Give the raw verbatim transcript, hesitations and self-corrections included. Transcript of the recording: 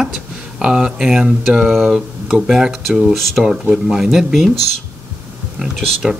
Uh, and uh, go back to start with my NetBeans. I just start.